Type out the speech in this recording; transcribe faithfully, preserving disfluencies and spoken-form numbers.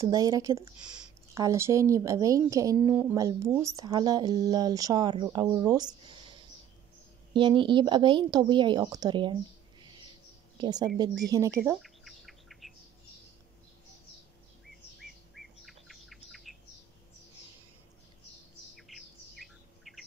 دايرة كده علشان يبقى باين كأنه ملبوس على الشعر أو الراس، يعني يبقى باين طبيعي أكتر يعني. اثبت دي هنا كده.